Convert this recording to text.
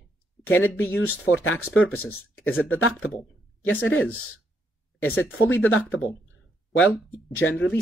Can it be used for tax purposes? Is it deductible? Yes, it is. Is it fully deductible? Well, generally